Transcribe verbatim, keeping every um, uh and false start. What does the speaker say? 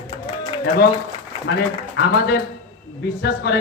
এবং মানে আমাদের বিশ্বাস করেন।